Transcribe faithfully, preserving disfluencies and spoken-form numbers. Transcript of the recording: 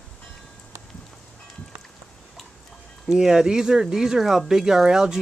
Yeah, these are these are how big our algae.